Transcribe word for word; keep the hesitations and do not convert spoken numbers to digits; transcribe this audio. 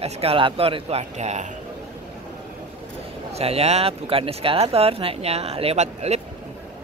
Eskalator itu ada. Saya bukan eskalator naiknya, lewat lift.